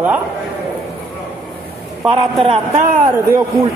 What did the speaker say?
Para tratar de ocultar.